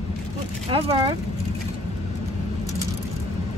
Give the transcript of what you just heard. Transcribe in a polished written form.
Ever.